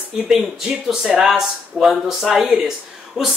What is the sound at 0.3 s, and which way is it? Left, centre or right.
Speech, centre.